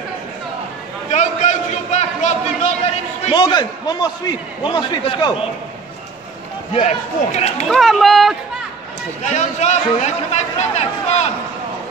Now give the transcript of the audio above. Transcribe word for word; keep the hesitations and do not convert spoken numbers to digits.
Don't go to your back, Rob. Do not let him sweep. Morgan, one more sweep. One more sweep. Let's go. Yes, go on. Come on, Morg. Stay on top. Come out from that. Come on.